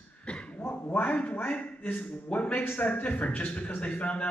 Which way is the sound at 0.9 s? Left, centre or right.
Left.